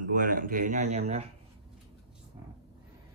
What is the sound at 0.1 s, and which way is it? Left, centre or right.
Speech, right.